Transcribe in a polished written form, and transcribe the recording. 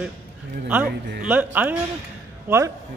I am what?